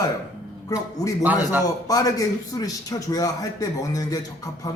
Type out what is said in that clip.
그럼 우리 몸에서 빠르게 흡수를 시켜줘야 할 때 먹는 게 적합한.